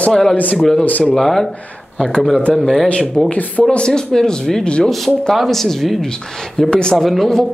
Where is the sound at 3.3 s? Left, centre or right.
Left.